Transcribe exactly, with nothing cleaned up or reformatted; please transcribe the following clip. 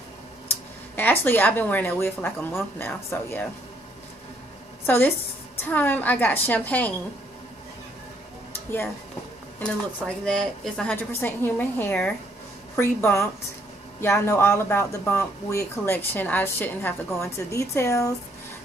And actually, I've been wearing that wig for like a month now, so yeah. So this time I got Champagne. Yeah, and it looks like that. It's a hundred percent human hair, pre-bumped. Y'all know all about the bump wig collection. I shouldn't have to go into details.